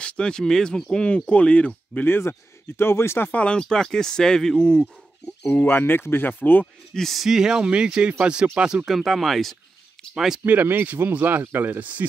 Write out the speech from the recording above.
Bastante mesmo com o coleiro, beleza? Então eu vou estar falando para que serve o anexo beija-flor e se realmente ele faz o seu pássaro cantar mais. Mas primeiramente, vamos lá, galera, se